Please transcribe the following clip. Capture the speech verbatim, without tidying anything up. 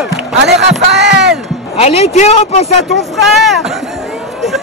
Allez Raphaël! Allez Théo, pense à ton frère!